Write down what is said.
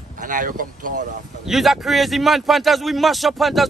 And now you come tall after that. You's a crazy man, Panthers. We mash up Panthers.